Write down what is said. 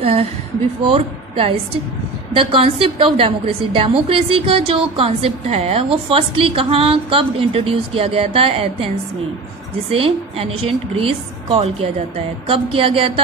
Before Christ. The concept of democracy, democracy का जो concept है वो फर्स्टली कहाँ कब इंट्रोड्यूस किया गया था? एथेंस में, जिसे ancient Greece call किया जाता है। कब किया गया था?